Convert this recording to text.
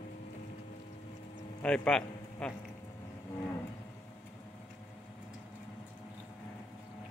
Aí, pá.